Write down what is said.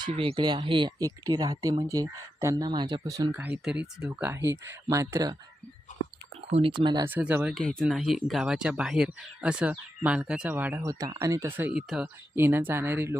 वेगळे आहे, एकटी राहते म्हणजे त्यांना माझ्यापासून काहीतरीच धोका आहे. मात्र कोणीच मला असं जवळ घ्यायचं नाही. गावाच्या बाहेर असं मालकाचा वाडा होता आणि तसं इथं येण्या जाणारी लोक.